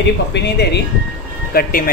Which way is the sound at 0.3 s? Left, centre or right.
Left.